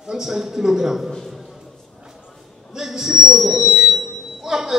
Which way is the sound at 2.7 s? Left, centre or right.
Centre.